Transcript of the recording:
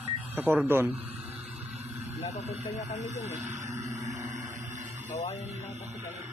Sa cordon. Napapunta niya kami dun eh. Kawayan lang kasi kami.